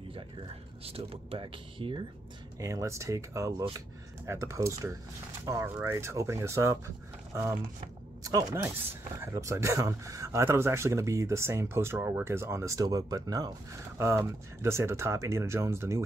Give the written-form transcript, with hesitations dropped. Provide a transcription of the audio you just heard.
You got your steelbook back here, and let's take a look at the poster. All right, opening this up. Oh, nice. I had it upside down. I thought it was actually going to be the same poster artwork as on the steelbook, but no. It does say at the top, Indiana Jones, the New